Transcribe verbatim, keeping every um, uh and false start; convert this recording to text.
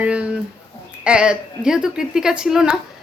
যেহেতু কৃত্তিকা ছিল না।